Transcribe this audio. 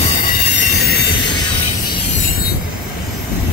(no speech)